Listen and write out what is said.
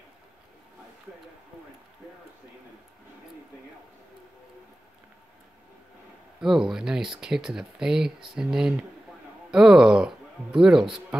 Oh, a nice kick to the face, and then, oh, brutal spine.